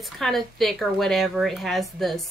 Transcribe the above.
It's kind of thick or whatever. It has the